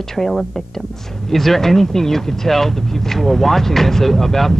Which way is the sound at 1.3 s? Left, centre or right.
Centre.